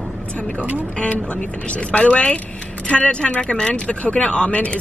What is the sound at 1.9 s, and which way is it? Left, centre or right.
Speech, left.